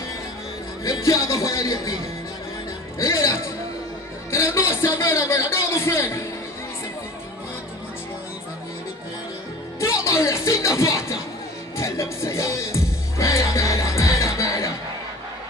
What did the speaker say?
Them can't go violate me. You hear that? Can I know say murder, murder? No, my friend. Don't worry, sing the part. Tell them say yeah. Murder, murder, murder, murder.